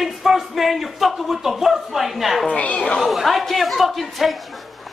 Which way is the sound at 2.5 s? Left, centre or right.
Left.